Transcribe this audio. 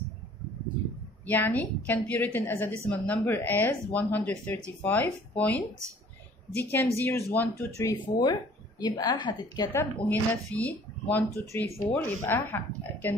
يعني can be written as a decimal number as 135 point، دي كام zeros؟ 1 2 3 4، يبقى هتتكتب، وهنا في 1 2 3 4، يبقى can.